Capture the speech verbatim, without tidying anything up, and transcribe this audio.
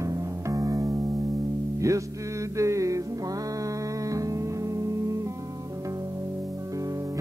Yesterday's wine.